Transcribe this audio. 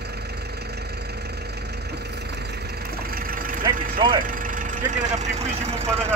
Čekaj, čovek, čekaj da ga približimo pa da ga